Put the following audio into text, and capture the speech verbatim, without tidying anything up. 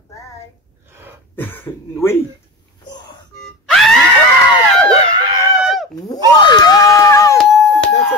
Bye. Wait. What? That's a